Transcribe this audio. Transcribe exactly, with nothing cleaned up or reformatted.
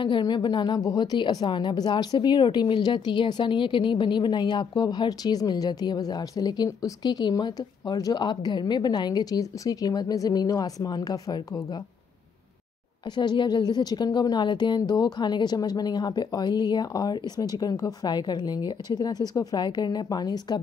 घर में बनाना बहुत ही आसान है। बाज़ार से भी रोटी मिल जाती है, ऐसा नहीं है कि नहीं बनी बनाई आपको अब हर चीज़ मिल जाती है बाज़ार से, लेकिन उसकी कीमत और जो आप घर में बनाएंगे चीज़ उसकी कीमत में ज़मीन व आसमान का फ़र्क होगा। अच्छा जी, आप जल्दी से चिकन को बना लेते हैं। दो खाने के चम्मच मैंने यहाँ पे ऑयल लिया और इसमें चिकन को फ्राई कर लेंगे। अच्छी तरह से इसको फ्राई करना है, पानी इसका।